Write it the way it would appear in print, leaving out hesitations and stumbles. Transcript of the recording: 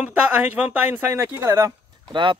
A gente vamos tá indo saindo aqui, galera, pra